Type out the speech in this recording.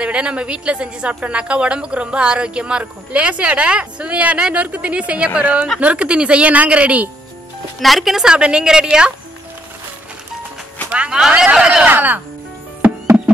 விட நம்ம வீட்ல செஞ்சு சாப்பிட்டோம்னாக்கா உடம்புக்கு ரொம்ப ஆரோக்கியமா இருக்கும். லேசியோட சுவையான நொறுக்கு தீனி செய்ய போறோம். நொறுக்கு தீனி செய்ய நாங்க ரெடி. நறுக்குன்னு சாப்பிட நீங்க ரெடியா? வாங்க.